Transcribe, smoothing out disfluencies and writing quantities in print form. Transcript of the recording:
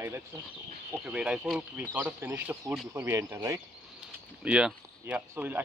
Let's just, okay, wait, I think we got to finish the food before we enter, right? Yeah. Yeah, so we'll